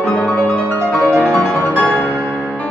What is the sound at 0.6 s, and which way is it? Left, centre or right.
Music, right.